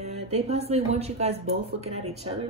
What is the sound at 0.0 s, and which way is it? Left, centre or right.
Speech, right.